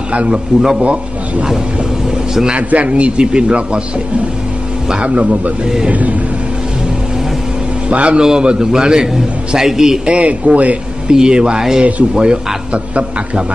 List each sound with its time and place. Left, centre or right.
0.1 s a man's voice: right
0.6 s a man's voice: centre
2.0 s vehicle: centre
2.5 s a man's voice: right
5.0 s speech: right
7.9 s speech: right
8.2 s a man's voice: right
10.0 s speech: right
11.1 s a man's voice: centre